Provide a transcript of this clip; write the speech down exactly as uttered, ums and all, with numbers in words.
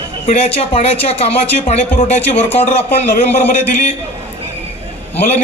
पिण्याच्या पाण्याच्या कामाची, पाणी पुरवठ्याची वर्क ऑर्डर आपण नोव्हेंबरमध्ये दिली. मल.